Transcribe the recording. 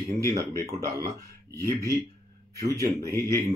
हिंदी नगमे को डालना, ये भी फ्यूजन नहीं, ये।